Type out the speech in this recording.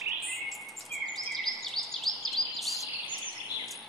(no speech)